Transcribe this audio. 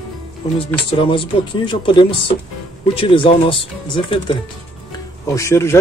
Vamos misturar mais um pouquinho e já podemos utilizar o nosso desinfetante. O cheiro já